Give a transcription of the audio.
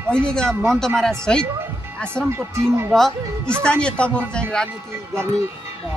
अहिलेका महन्त महाराज सहित आश्रमको टिम र स्थानीय तवरहरू चाहिँ राजनीति गर्ने।